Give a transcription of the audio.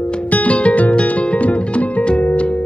(no speech)